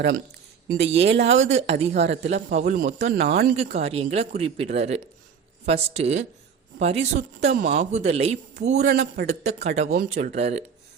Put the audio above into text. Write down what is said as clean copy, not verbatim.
இந்த 7வது அதிகாரத்தில் பவுல் மொத்தம் 4 காரியங்களை குறிப்பிடுறாரு. ஃபஸ்ட்டு, பரிசுத்தமாகுதலை பூரணப்படுத்த கடவோம் சொல்கிறாரு.